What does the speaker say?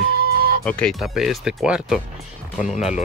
Ok, tapé este cuarto con una lona.